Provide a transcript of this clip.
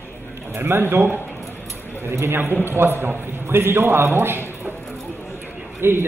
En Allemagne donc, il avait gagné un groupe 3, c'était en prix du président à Avenches. Et il